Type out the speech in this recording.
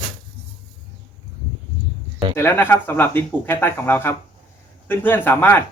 เสร็จแล้วนะครับสำหรับดินปลูกแคคตัสของเราครับ เพื่อนๆสามารถ